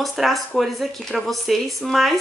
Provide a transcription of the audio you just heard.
Mostrar as cores aqui pra vocês, mas